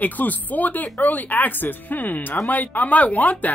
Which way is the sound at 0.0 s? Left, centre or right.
Left.